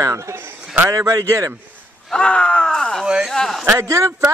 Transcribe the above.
All right, everybody get him. Ah! Hey, get him fast.